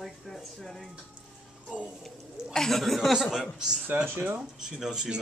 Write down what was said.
Like that setting. Heather goes flip. Pistachio. She knows she's.